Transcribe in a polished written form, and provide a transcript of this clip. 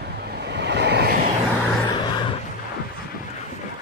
(no speech)